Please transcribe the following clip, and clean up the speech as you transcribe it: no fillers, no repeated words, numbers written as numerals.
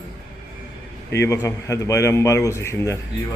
İyi bakalım. Hadi bayram mübarek olsun şimdiden. İyi.